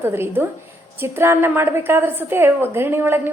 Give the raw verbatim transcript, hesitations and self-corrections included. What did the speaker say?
ರೀ ಇದು. ಚಿತ್ರಾನ್ನ ಮಾಡಬೇಕಾದ್ರೆ ಸತೆ ಒಗ್ಗರಣೆ ಒಳಗೆ ನೀವು.